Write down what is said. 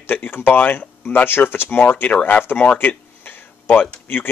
That you can buy. I'm not sure if it's market or aftermarket, but you